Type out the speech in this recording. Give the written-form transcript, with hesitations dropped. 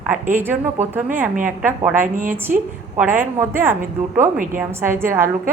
আর এই জন্য প্রথমে আমি একটা কড়াই নিয়েছি। কড়াইয়ের মধ্যে আমি দুটো মিডিয়াম সাইজের আলুকে